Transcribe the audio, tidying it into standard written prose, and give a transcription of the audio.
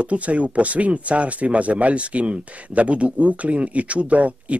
Tucaju po svim carstvima zemaljskim, da budu uklin i čudo i